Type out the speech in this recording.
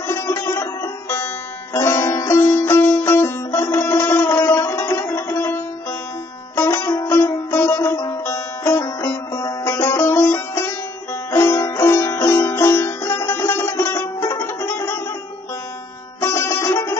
(no speech)